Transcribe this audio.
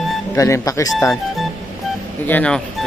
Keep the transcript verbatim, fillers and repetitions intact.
Galing Pakistan. Yan o.